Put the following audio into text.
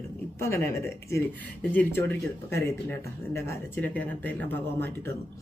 ഇപ്പം അങ്ങനെ ഞാൻ ചിരിച്ചോണ്ടിരിക്കുന്നത്. ഇപ്പം കരയത്തില്ല കേട്ടോ. എന്റെ കരച്ചിലൊക്കെ അങ്ങനത്തെ എല്ലാം ഭഗവാൻ മാറ്റി തന്നു.